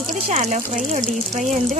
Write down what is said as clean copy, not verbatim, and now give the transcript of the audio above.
ഇത് shallow ഫ്രൈയോ deep ഫ്രൈയോ എന്ത്.